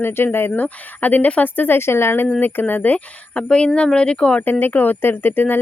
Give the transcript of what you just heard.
പറഞ്ഞിട്ടുണ്ടായിരുന്നു. അതിന്റെ ഫസ്റ്റ് സെക്ഷനിലാണ് ഇന്ന് നിൽക്കുന്നത്. അപ്പോൾ ഇന്ന് നമ്മളൊരു കോട്ടന്റെ ക്ലോത്ത് എടുത്തിട്ട് നല്ല